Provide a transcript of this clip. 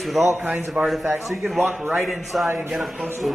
With all kinds of artifacts, so you can walk right inside and get up close to